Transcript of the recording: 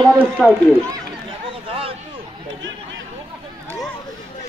Strike rate.